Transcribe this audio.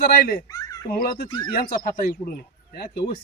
राहिले तर मुळातच यांचा फाटा इकडून आहे. या केवळ.